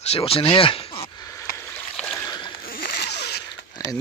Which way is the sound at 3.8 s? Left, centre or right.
Left.